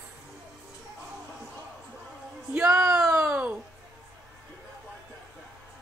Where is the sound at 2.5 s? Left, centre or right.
Centre.